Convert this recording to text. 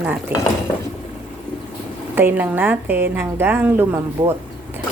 Natin. Tayin lang natin hanggang lumambot.